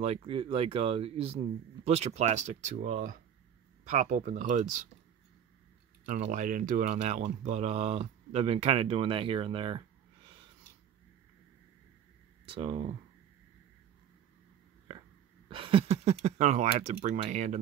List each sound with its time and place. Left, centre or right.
0.0 s speech: right
6.0 s speech: right
12.4 s speech: right
15.5 s speech: right